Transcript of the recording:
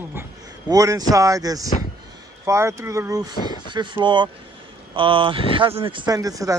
Wood inside. There's fire through the roof, fifth floor. Hasn't extended to that.